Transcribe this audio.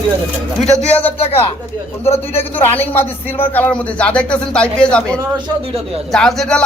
2000 টাকা। দুইটা 2000 টাকা। বন্ধুরা, দুইটা কিন্তু রানিং মাদি, সিলভার কালারের মধ্যে, যা দেখতেছেন তাই পেয়ে যাবেন। 1500, দুইটা 2000। যার যেটা।